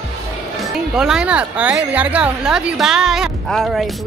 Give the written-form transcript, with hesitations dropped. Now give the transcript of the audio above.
Go line up. All right, we gotta go. Love you. Bye. All right, so